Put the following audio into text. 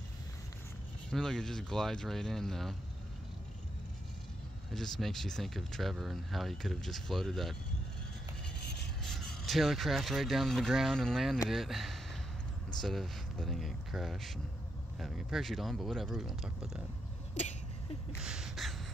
I mean, look, it just glides right in now. It just makes you think of Trevor and how he could have just floated that Taylorcraft right down to the ground and landed it instead of letting it crash and having a parachute on, but whatever, we won't talk about that.